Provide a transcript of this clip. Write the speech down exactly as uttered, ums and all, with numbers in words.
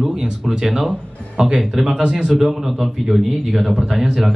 Yang sepuluh channel. Oke, terima kasih yang sudah menonton video ini. Jika ada pertanyaan, silakan.